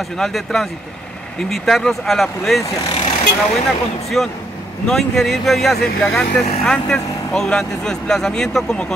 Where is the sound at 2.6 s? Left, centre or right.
Left.